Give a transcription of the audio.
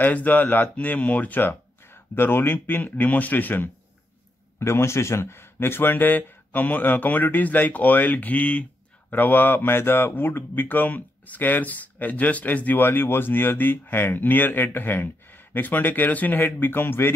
As the Latne Morcha, the rolling pin demonstration. Next point है, commodities like oil, ghee, rava, maida would become scarce just as Diwali was near at hand. Next point है, kerosene had become very